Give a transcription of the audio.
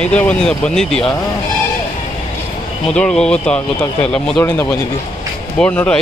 ಹೈದರಾಬಾದಿಂದ ಬಂದಿದ್ಯಾ? ಮುಧೋಳ್ಗೆ ಹೋಗುತ್ತಾ ಗೊತ್ತಾಗ್ತಾ ಇಲ್ಲ. ಮುಧೋಳಿಂದ ಬಂದಿದ್ಯಾ? ಬೋರ್ಡ್ ನೋಡ್ರೆ.